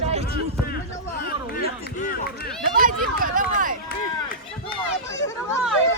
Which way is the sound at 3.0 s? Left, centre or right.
Right.